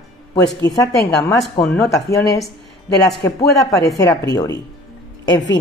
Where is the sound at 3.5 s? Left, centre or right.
Centre.